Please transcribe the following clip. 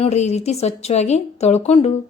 ನೋಡ್ರಿ, ಈ ರೀತಿ ಸ್ವಚ್ಛವಾಗಿ ತೊಳ್ಕೊಂಡು.